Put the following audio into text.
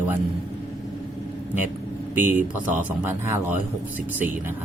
วัน ในปีพศ 2564 นะครับ